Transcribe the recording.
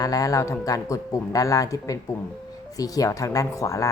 และเราทำการกดปุ่มด้านล่างที่เป็นปุ่มสีเขียวทางด้านขวาล่าง